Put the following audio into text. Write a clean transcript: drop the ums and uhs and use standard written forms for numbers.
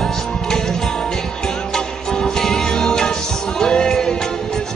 Feel this way.